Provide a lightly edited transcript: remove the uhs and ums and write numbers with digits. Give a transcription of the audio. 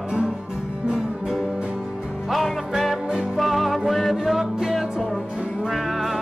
On the family farm with your kids horsing round.